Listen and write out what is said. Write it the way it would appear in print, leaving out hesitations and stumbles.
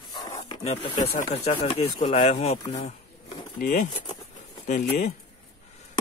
मैं अपना पैसा खर्चा करके इसको लाया हूँ अपने लिए।